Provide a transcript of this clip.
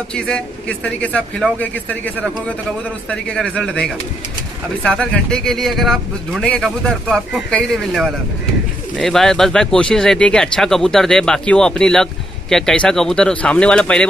चीज़ें किस तरीके से आप खिलाओगे, किस तरीके से रखोगे तो कबूतर उस तरीके का रिजल्ट देगा। अभी 7-8 घंटे के लिए अगर आप ढूंढेंगे कबूतर तो आपको कहीं नहीं मिलने वाला। नहीं भाई, बस भाई कोशिश रहती है कि अच्छा कबूतर दे, बाकी वो अपनी लक क्या कैसा कबूतर सामने वाला पहले।